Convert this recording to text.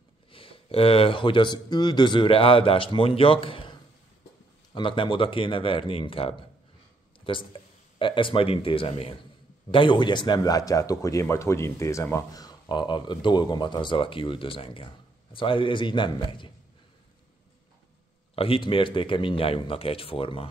Hogy az üldözőre áldást mondjak, annak nem oda kéne verni inkább. Hát ezt majd intézem én. De jó, hogy ezt nem látjátok, hogy én majd hogy intézem a dolgomat azzal, aki üldöz engem. Szóval ez így nem megy. A hit mértéke mindnyájunknak egyforma.